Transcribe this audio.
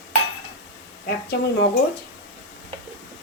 1 চামচ মগজ।